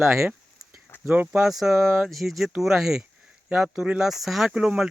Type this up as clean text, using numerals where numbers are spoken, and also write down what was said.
आहे. जवळपास ही जी तूर आहे या तुरीला 6 किलो.